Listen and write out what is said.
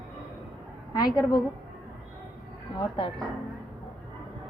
Hi ಕರ್ ಬೋಗು ನೋಡ್ತಾಳ್ರಿ.